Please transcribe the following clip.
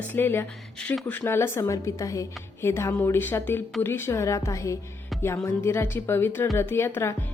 असलेल्या श्रीकृष्णाला समर्पित आहे. हे धाम ओडिशातील पुरी शहरात आहे. या मंदिराची पवित्र रथयात्रा.